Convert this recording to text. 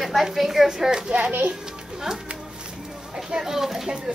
My fingers hurt, Jenny. Huh? I can't do this.